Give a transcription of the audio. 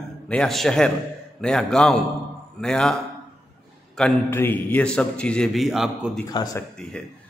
नया शहर, नया गांव, नया कंट्री, ये सब चीज़ें भी आपको दिखा सकती है।